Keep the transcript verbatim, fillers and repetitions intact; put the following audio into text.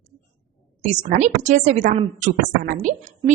తీసుకున్నాను. ఇప్పుడు చేసే విధానం చూపిస్తానండి. మీ.